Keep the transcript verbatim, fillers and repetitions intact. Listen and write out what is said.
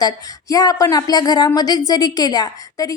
ह्या आपण आपल्या घरामध्येच जरी केल्या तरी.